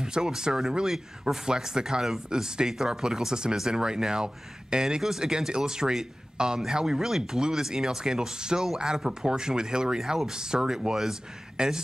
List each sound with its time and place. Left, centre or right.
0.0 s a man's voice: centre